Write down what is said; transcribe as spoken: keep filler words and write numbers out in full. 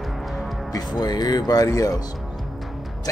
before everybody else.